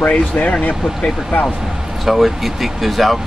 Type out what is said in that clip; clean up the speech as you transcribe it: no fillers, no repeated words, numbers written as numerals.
Sprays there, and they'll put paper towels down. So you think there's